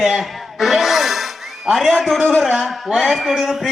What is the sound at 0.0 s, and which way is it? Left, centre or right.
Music, centre.